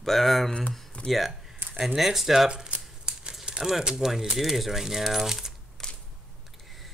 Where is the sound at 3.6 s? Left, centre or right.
Centre.